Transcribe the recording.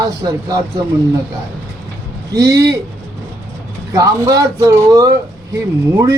सरकारचं म्हणणं काय की कामगार चळवळ ही मुळी.